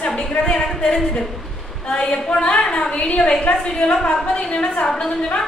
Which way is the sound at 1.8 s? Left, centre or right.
Centre.